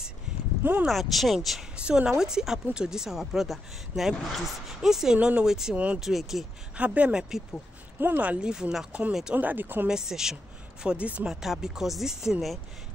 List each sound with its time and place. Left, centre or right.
0.8 s speech: centre
1.8 s speech: centre
6.8 s speech: centre
8.0 s speech: right
9.8 s speech: centre
11.2 s speech: centre